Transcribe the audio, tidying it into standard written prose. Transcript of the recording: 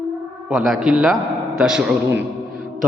ওয়ালাকিল্লা তাশউরুন।